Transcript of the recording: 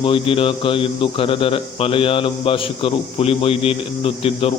ಮೊಯ್ದೀನಾಕ ಎಂದು ಕರೆದರೆ ಮಲಯಾಳಂ ಭಾಷಿಕರು ಪುಲಿ ಮೊಯ್ದೀನ್ ಎನ್ನುತ್ತಿದ್ದರು.